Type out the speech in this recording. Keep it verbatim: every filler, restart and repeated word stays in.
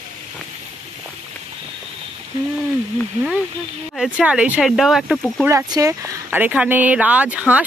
হয়েছে। আর এই সাইডটাও একটা পুকুর আছে, আর এখানে রাজহাঁস।